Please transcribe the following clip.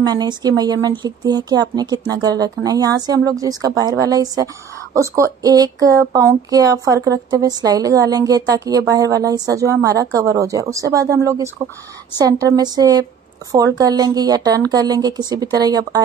मैंने इसकी मेजरमेंट लिख दी है कि आपने कितना गला रखना है। यहाँ से हम लोग जो इसका बाहर वाला हिस्सा है उसको 1 पाँव के फ़र्क रखते हुए सिलाई लगा लेंगे ताकि ये बाहर वाला हिस्सा जो है हमारा कवर हो जाए। उसके बाद हम लोग इसको सेंटर में से फोल्ड कर लेंगे या टर्न कर लेंगे किसी भी तरह, या।